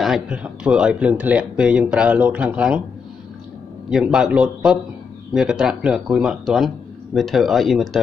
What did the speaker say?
អាចធ្វើឲ្យភ្លើងធ្លាក់ពេលយើងប្រើលោតខ្លាំងខ្លាំងយើងបើកលោតពឹបវាកត្រាក់ភ្លើងអាគុយមកអត់ទាន់វាធ្វើឲ្យ inverter។